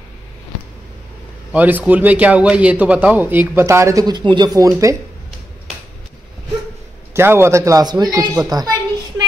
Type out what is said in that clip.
और स्कूल में क्या हुआ ये तो बताओ। एक बता रहे थे कुछ मुझे फोन पे, क्या हुआ था क्लास में, कुछ बता। पनिशमेंट।